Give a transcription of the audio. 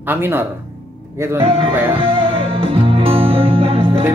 A minor. Oke teman-teman, coba ya. Lebih.